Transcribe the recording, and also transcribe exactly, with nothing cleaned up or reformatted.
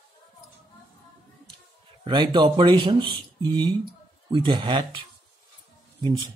Write the operations. E with a hat means.